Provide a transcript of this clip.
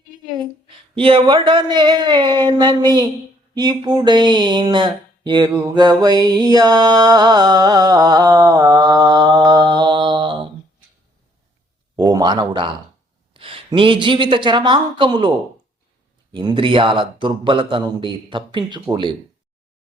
ఎవడనేనని ఇప్పుడైన ఎరుగవయ్యా. ఓ మానవుడా, నీ జీవిత చరమాంకములో ఇంద్రియాల దుర్బలత నుండి తప్పించుకోలేవు.